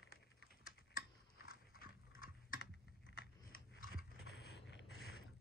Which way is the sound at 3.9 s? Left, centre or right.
Right.